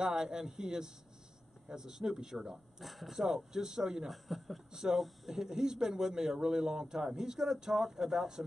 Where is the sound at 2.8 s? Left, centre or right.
Centre.